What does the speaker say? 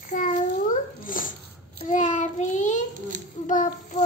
Cow, rabbit, buffalo.